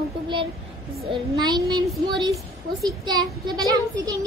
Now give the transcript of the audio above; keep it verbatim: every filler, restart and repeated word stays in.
To play nine Men's Morris, वो सीखते हैं। सबसे पहले हम सीखेंगे।